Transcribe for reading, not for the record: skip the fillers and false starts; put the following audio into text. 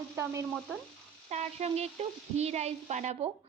দমের মতন। তার সঙ্গে একটু ঘি রাইস বানাবো।